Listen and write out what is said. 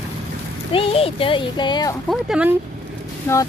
นี่เจออีกแล้วโอ้ยแต่มัน หนอ